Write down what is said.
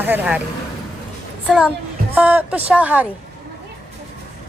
Hari. Salam. Bashal Hari.